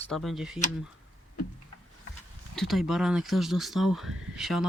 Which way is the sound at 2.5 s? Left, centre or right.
Centre.